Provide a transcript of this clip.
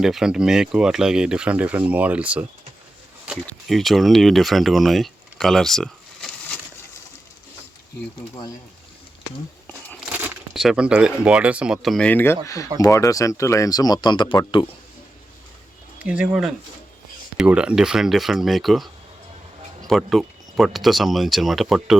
Different మేకు, అట్లాగే different different models. ఇవి చూడండి, ఇవి డిఫరెంట్గా ఉన్నాయి కలర్స్. చెప్పండి, అదే బార్డర్స్ మొత్తం మెయిన్గా borders and lines మొత్తం అంతా పట్టు. ఇది కూడా. ఇది కూడా డిఫరెంట్ డిఫరెంట్ మేకు, పట్టుతో సంబంధించి అనమాట పట్టు.